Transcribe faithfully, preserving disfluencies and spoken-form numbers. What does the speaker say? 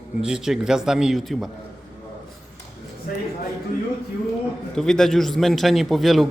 Będziecie gwiazdami YouTube'a. Say hi to YouTube. Tu widać już zmęczeni po wielu.